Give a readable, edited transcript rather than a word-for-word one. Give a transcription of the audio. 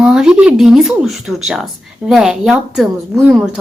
Mavi bir deniz oluşturacağız ve yaptığımız bu yumurta.